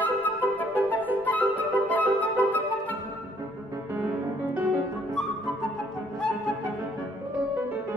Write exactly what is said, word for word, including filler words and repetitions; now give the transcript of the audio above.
(no speech)